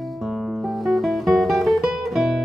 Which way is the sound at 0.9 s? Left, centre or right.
Centre.